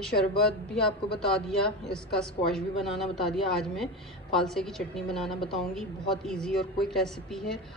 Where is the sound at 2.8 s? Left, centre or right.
Centre.